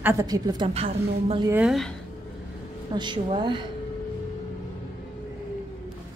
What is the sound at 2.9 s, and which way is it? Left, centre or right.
Speech, centre.